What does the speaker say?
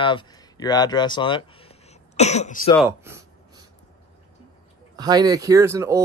Have your address on it. So, Hynek, here's an old